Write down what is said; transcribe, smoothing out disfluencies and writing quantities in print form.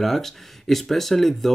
Drugs, especially